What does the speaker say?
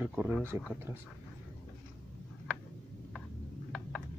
Recorrido hacia acá atrás.